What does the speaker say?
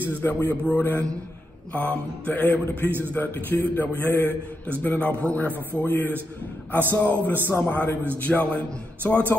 That we have brought in to add with the pieces that the kid that we had that's been in our program for 4 years. I saw over the summer how they was gelling. So I told